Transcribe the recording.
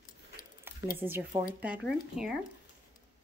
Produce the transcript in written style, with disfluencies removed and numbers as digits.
And this is your fourth bedroom here.